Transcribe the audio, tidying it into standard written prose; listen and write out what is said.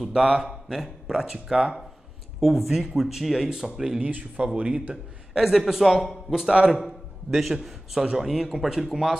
Estudar, né? Praticar, ouvir, curtir aí sua playlist favorita. É isso aí, pessoal. Gostaram? Deixa sua joinha, compartilhe com o máximo.